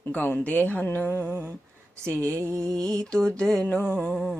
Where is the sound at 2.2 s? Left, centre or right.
Right.